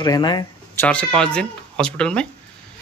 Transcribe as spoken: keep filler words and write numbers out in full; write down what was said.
रहना है चार से पाँच दिन हॉस्पिटल में।